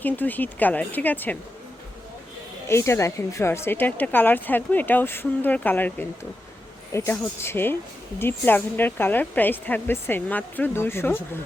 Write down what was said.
কিন্তু hit colour, ঠিক আছে? এইটা দেখেন ভিউয়ার্স, এটা একটা কালার থাকবে, এটাও সুন্দর কালার কিন্তু। এটা হচ্ছে deep lavender colour, price থাকবে সেম মাত্র 200।